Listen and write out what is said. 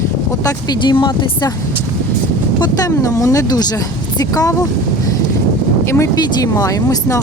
Отак підійматися по темному не дуже цікаво. І ми підіймаємось на